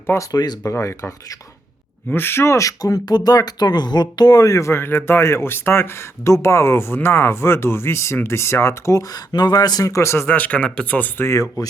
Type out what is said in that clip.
Пасту і збираю карточку. Ну що ж, компудактор готовий, виглядає ось так. Добавив на виду 80-ку новесеньку, SSD-шка на 500 стоїть ось.